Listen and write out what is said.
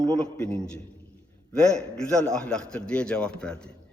Sorumluluk bilinci ve güzel ahlaktır diye cevap verdi.